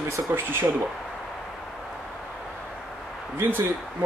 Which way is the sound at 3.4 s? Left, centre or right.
Right.